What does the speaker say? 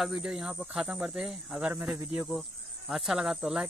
Video यहाँ पर ख़त्म करते हैं। अगर मेरे वीडियो को अच्छा लगा तो लाइक।